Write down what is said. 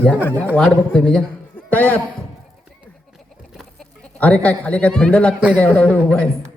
या या, वाट बघतोय मी, या तयात. अरे काय खाली काय थंड लागतंय का? एवढा वेळ उभा आहेस?